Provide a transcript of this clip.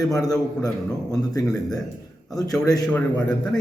ಮಾಡಿದಾಗ ಕೂಡ ಒಂದು ತಿಂಗಳಿಂದ ಅದು ಚೌಡೇಶ್ವರಿ ವಾರ್ಡ್ ಅಂತಲೇ.